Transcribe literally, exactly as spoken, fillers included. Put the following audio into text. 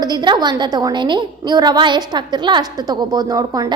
ದೊಡ್ಡದಿದ್ರೆ ಒಂದ ತೊಗೊಂಡೇನಿ. ನೀವು ರವಾ ಎಷ್ಟು ಹಾಕ್ತಿರಲ್ಲ ಅಷ್ಟು ತೊಗೋಬೋದು ನೋಡ್ಕೊಂಡು.